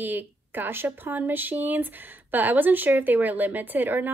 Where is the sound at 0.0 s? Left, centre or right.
Right.